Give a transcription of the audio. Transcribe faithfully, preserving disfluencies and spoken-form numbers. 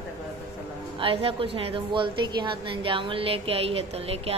पता चला। ऐसा कुछ नहीं, तुम बोलते कि हाँ तुम जामुन लेके आई है तो लेके।